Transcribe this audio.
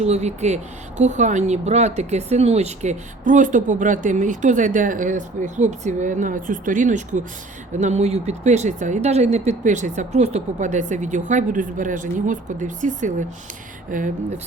Чоловіки, кохані, братики, синочки, просто побратими. І хто зайде з хлопців на цю сторіночку, на мою, підпишеться, і навіть не підпишеться, просто попадеться відео. Хай будуть збережені, Господи, всі сили.